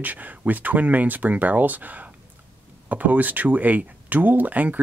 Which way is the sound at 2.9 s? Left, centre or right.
Right.